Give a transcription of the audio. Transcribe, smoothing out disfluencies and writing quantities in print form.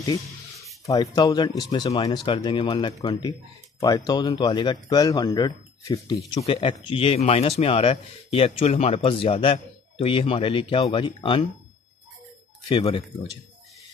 1,25,000, इसमें से माइनस कर देंगे 1,25,000 तो आ जाएगा 1,250। चूँकि ये माइनस में आ रहा है, ये एक्चुअल हमारे पास ज़्यादा है, तो ये हमारे लिए क्या होगा जी, अनफेवरेबल हो जाए।